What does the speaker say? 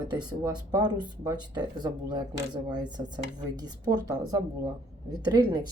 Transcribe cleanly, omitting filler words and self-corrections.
У вас парус, бачите, забула, як називається це в виді спорту, забула. Вітрильник.